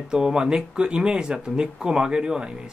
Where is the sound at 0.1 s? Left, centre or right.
Centre.